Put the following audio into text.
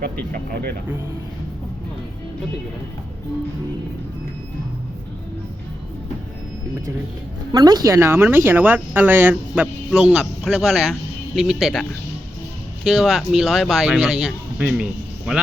ก็ติดกับเขาด้วยเหรอ ก็ติดอยู่แล้ว มันไม่เขียนเหรอ มันไม่เขียนหรอว่าอะไรแบบลงอ่ะเขาเรียกว่าอะไรอะ limited อะที่ว่ามี100ใบมีอะไรเงี้ย ไม่มีหมดละ。